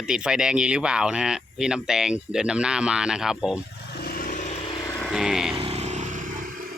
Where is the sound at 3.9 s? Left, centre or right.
Left.